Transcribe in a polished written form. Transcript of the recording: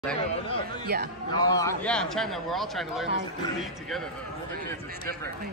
Yeah. Yeah, I'm trying to. We're all trying to learn this new league together. The older kids, it's different.